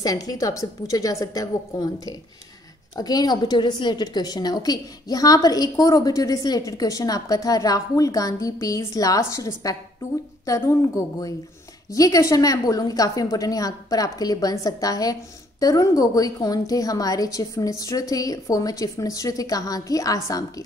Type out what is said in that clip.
Recently, तो आपसे पूछा जा सकता है वो कौन थे। अगेन ऑबिटोरियल से रिलेटेड क्वेश्चन है। ओके, यहाँ पर एक और ऑबिटोरियल से रिलेटेड क्वेश्चन आपका था, Rahul Gandhi pays last respect to Tarun Gogoi. ये क्वेश्चन मैं बोलूंगी काफी इंपॉर्टेंट यहाँ पर आपके लिए बन सकता है। तरुण गोगोई कौन थे? हमारे चीफ मिनिस्टर थे, former chief minister थे, कहाँ की? आसाम की।